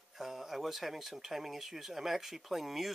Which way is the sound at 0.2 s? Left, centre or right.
Centre.